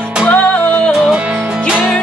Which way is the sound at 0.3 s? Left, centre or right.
Left.